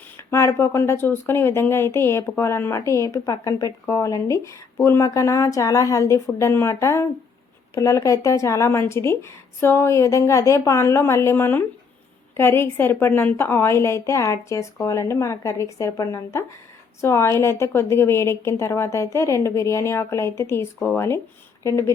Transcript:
మాడిపోకుండా చూసుకొని ఈ విధంగా అయితే ఏపుకోవాలన్నమాట. ఏపి పక్కన పెట్టుకోవాలండి. పూల్ మఖానా చాలా హెల్తీ ఫుడ్ అనమాట, పిల్లలకైతే చాలా మంచిది. సో ఈ విధంగా అదే పాన్లో మళ్ళీ మనం కర్రీకి సరిపడినంత ఆయిల్ అయితే యాడ్ చేసుకోవాలండి, మన కర్రీకి సరిపడినంత. సో ఆయిల్ అయితే కొద్దిగా వేడెక్కిన తర్వాత అయితే 2 బిర్యానీ ఆకులు అయితే తీసుకోవాలి. 2.